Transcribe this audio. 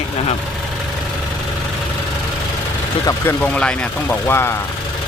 นะครับ ชุดขับเคลื่อนพวงมาลัยเนี่ยต้องบอกว่า